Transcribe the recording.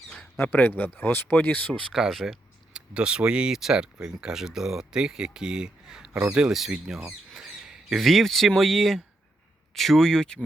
Наприклад, Господь Ісус каже до своєї церкви, Він каже до тих, які родились від Нього: "Вівці мої чують